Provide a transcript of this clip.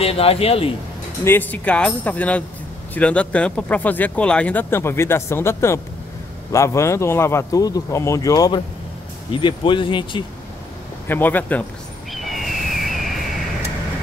Drenagem ali. Neste caso, está tirando a tampa para fazer a colagem da tampa, a vedação da tampa. Lavando, vamos lavar tudo, a mão de obra. E depois a gente remove a tampa.